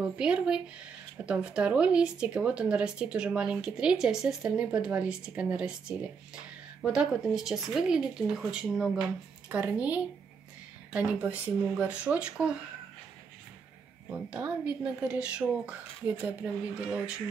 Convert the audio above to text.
Был первый, потом второй листик, и вот он нарастит уже маленький третий, а все остальные по два листика нарастили. Вот так вот они сейчас выглядят, у них очень много корней, они по всему горшочку. Вон там видно корешок, где-то я прям видела очень